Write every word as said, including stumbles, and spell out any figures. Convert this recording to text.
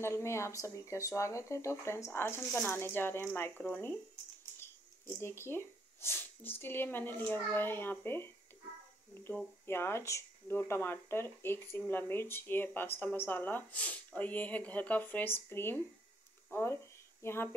Channel में आप सभी का स्वागत है। तो फ्रेंड्स, आज हम बनाने जा रहे हैं मैक्रोनी। ये देखिए, जिसके लिए मैंने लिया हुआ है यहाँ पे दो प्याज, दो टमाटर, एक शिमला मिर्च, ये है पास्ता मसाला और ये है घर का फ्रेश क्रीम। और यहाँ पे।